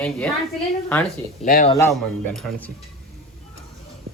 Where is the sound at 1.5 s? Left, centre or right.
Left.